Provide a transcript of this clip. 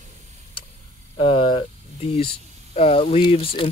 These leaves.